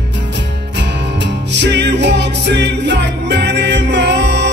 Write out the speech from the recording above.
She walks in like many more.